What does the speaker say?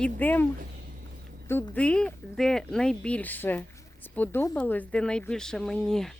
Ідемо туди, де найбільше сподобалось, де найбільше мені.